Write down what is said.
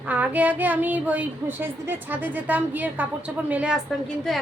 আগে আগে আমি ওই শেষ দিতে ছাদে যেতাম, গিয়ে কাপড় চোপড় মেলে আসতাম, কিন্তু।